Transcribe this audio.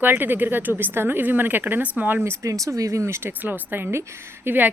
Quality దగ్గరగా చూపిస్తాను. ఇవి మనకి ఎక్కడైనా small misprints, weaving మిస్టేక్స్లో వస్తాయండి. ఇవి.